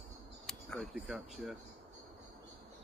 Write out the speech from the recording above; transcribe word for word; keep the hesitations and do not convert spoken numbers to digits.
Safety catch, yeah.